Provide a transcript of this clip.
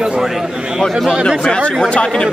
Well, no, Master, we're talking.